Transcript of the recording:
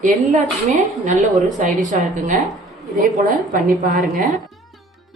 எல்லாத்துக்குமே நல்ல ஒரு சைடிஷாக இருக்குங்க. இதே போல் பண்ணி பாருங்கள்.